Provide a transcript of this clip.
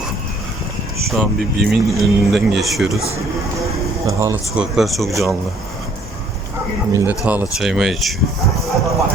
Şu an bir BİM'in önünden geçiyoruz. Ve hala sokaklar çok canlı. Millet hala çay may içiyor.